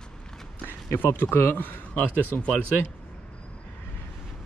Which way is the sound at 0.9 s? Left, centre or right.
Left.